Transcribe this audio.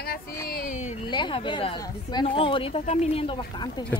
Así lejas, ¿verdad? No, ahorita están viniendo bastante.